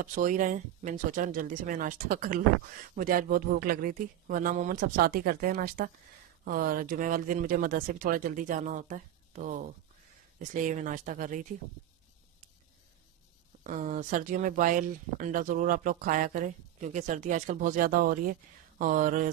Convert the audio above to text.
सब सो ही रहे हैं। मैंने सोचा जल्दी से मैं नाश्ता कर लूँ, मुझे आज बहुत भूख लग रही थी, वरना अमूमन सब साथ ही करते हैं नाश्ता। और जुमे वाले दिन मुझे मदरसे भी थोड़ा जल्दी जाना होता है, तो इसलिए मैं नाश्ता कर रही थी। सर्दियों में बॉयल अंडा ज़रूर आप लोग खाया करें, क्योंकि सर्दी आजकल बहुत ज़्यादा हो रही है और।